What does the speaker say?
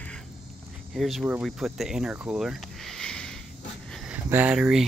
Here's where we put the intercooler. Battery.